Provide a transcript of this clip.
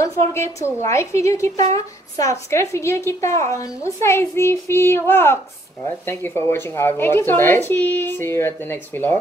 Don't forget to like video kita, subscribe video kita on Musa Easy Vlogs. Alright, thank you for watching our vlog Thank you for today. Watching. See you at the next vlog.